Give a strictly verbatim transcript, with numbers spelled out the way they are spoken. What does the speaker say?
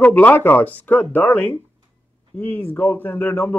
Blackhawks, Scott Darling. He's goaltender number